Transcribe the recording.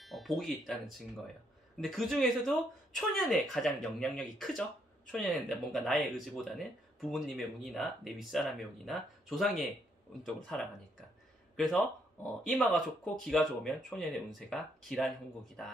복이 있다는 증거예요. 근데 그 중에서도 초년에 가장 영향력이 크죠. 초년에 뭔가 나의 의지보다는 부모님의 운이나 내 윗사람의 운이나 조상의 운쪽으로 살아가니까. 그래서 이마가 좋고 귀가 좋으면 초년의 운세가 길한 형국이다.